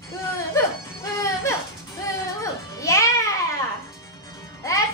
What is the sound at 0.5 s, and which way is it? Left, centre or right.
Music, centre.